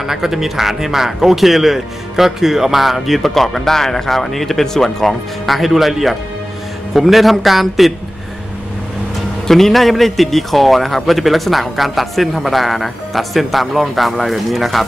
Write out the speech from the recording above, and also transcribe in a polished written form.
นะก็จะมีฐานให้มาก็โอเคเลย ก็คือเอามายืนประกอบกันได้นะครับ อันนี้ก็จะเป็นส่วนของให้ดูรายละเอียด ผมได้ทำการติด ตัวนี้น่าจะไม่ได้ติด decal นะครับ ก็จะเป็นลักษณะของการตัดเส้นธรรมดานะ ตัดเส้นตามร่องตามอะไรแบบนี้นะครับ